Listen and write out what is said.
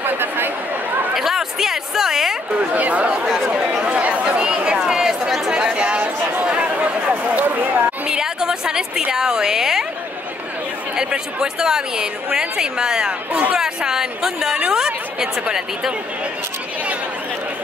Es la hostia esto, ¿eh? Mirad cómo se han estirado, ¿eh? El presupuesto va bien. Una ensaimada, un croissant, un donut y el chocolatito.